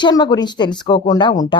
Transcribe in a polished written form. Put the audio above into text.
శర్మ గురించి తెలుసుకోకుండా ఉంటా.